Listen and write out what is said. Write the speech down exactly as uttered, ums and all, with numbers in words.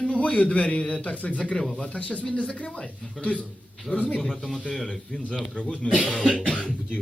Ногою двері, е, так сказати, закривав, а так зараз він не закриває. Ну, хорошо. Тобто, розумієте? Зараз Багато матеріалів. Він завтра візьме справу в діло.